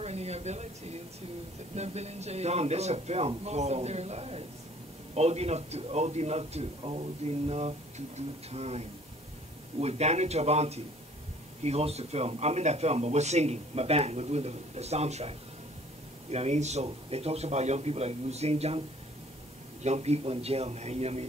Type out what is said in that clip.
And the ability to, they've been in jail. Don, there's a film called most of their lives. Old Enough to Do Time with Daniel Travanti. He hosts the film. I'm in that film, but we're singing. My band, we're doing the soundtrack. You know what I mean? So it talks about young people like you saying, John, young people in jail, man. You know what I mean?